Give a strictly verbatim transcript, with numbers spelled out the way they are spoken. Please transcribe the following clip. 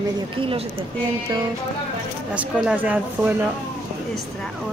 Medio kilo, setecientos. Las colas de anzuelo extra.